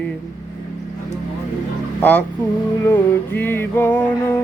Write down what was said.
আকুল জীবন।